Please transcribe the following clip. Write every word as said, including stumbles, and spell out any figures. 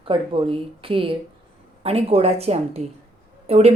कडबोळी, खीर आणि गोडाची आमटी एवढी.